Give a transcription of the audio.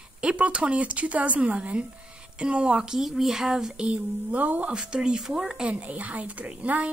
April 20th, 2011, in Milwaukee, we have a low of 34 and a high of 39.